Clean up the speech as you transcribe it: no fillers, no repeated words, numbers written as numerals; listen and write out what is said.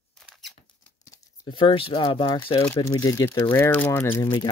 The first box I opened, we did get the rare one, and then we got